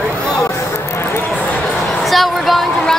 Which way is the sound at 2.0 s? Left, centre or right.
Centre.